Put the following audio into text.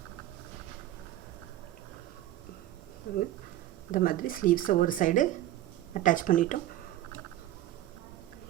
இந்த மாதிரி ஸ்லீவ்ஸை ஒரு சைடு அட்டாச் பண்ணிட்டோம்.